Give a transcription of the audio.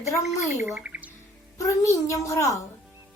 Мила, промінням грала.